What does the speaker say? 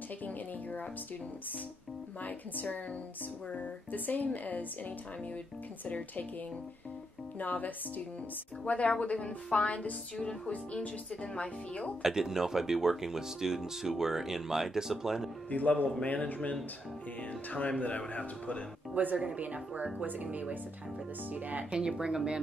Taking any UROP students, my concerns were the same as any time you would consider taking novice students. Whether I would even find a student who is interested in my field. I didn't know if I'd be working with students who were in my discipline. The level of management and time that I would have to put in. Was there going to be enough work? Was it going to be a waste of time for the student? Can you bring them in?